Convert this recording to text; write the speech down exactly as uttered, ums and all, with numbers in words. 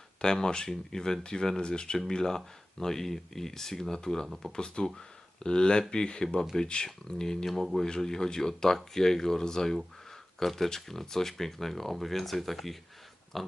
Time Machine, Inventiveness jeszcze Milla, no i, i Sygnatura. No po prostu lepiej chyba być nie, nie mogło, jeżeli chodzi o takiego rodzaju karteczki. No coś pięknego. Oby więcej takich.